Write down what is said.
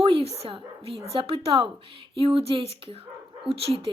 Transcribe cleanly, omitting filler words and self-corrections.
Він запитав іудейських учителів.